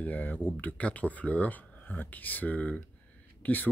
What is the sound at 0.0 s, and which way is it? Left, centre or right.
Speech, left.